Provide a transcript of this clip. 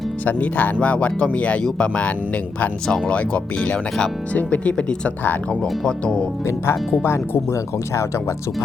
สันนิษฐานว่าวัดก็มีอายุประมาณ 1,200 กว่าปีแล้วนะครับ ซึ่งเป็นที่ประดิษฐานของหลวงพ่อโต เป็นพระคู่บ้านคู่เมืองของชาวจังหวัดสุพรรณ